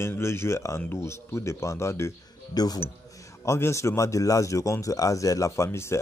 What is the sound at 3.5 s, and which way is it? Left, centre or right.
Speech, left.